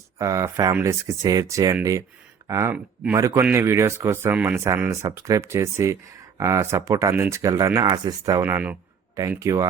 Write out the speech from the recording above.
ఫ్యామిలీస్కి షేర్ చేయండి. మరికొన్ని వీడియోస్ కోసం మన ఛానల్ని సబ్స్క్రైబ్ చేసి సపోర్ట్ అందించగలరని ఆశిస్తా ఉన్నాను. Thank you.